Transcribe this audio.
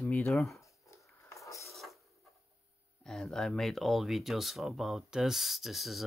And I made all videos about this. This is